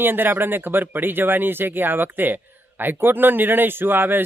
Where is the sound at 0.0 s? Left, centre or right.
Right.